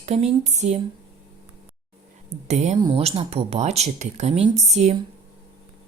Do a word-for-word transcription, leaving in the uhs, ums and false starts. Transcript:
Камінці. Де можна побачити камінці?